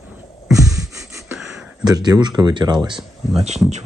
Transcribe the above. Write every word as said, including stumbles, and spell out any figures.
Это же девушка вытиралась. Значит, ничего.